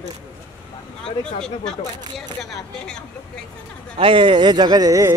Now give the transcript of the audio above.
आप लोग इतना बत्तियां जलाते हैं, हम लोग कैसे नजर ये जगह।